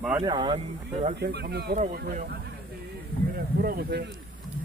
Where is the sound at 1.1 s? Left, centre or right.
Right.